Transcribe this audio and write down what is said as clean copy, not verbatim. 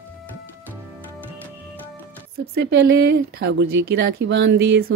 सबसे पहले ठाकुर जी की राखी बांध दी है।